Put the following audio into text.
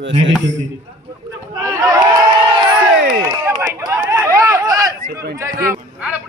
19-20.